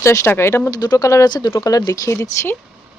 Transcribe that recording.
টাকা। এটার মধ্যে দুটো কালার আছে, দুটো কালার দেখিয়ে দিচ্ছি।